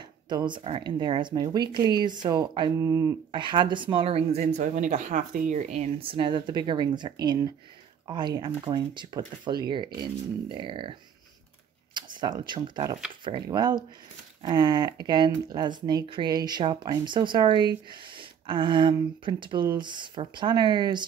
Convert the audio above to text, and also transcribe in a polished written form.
Those are in there as my weeklies. So I had the smaller rings in, so I've only got half the year in. So now that the bigger rings are in, I am going to put the full year in there. So that'll chunk that up fairly well. Again, Lasnai Create Shop, I'm so sorry. Printables for planners.